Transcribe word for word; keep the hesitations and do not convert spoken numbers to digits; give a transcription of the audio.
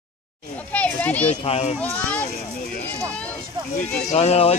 Okay, ready? Looking good, Kyler. One. No, no,